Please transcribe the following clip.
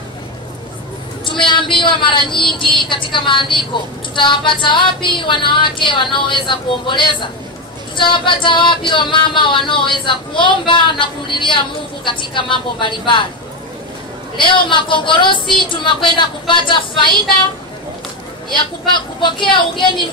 Tumeambiwa mara nyingi katika maandiko, tutawapata wapi wanawake wanaoweza kuomboleza? Tutawapata wapi wamama wanaoweza kuomba na kumlilia Mungu katika mambo mbalimbali? Leo Makongorosi tunakwenda kupata faida ya kupokea ugeni.